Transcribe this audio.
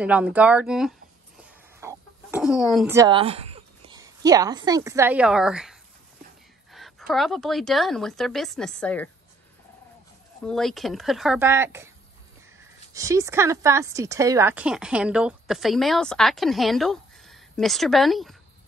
On the garden. And yeah, I think they are probably done with their business there. Lee can put her back. She's kind of feisty too. I can't handle the females. I can handle Mr. Bunny.